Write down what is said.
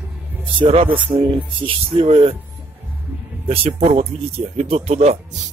Все радостные, все счастливые. До сих пор, вот видите, идут туда.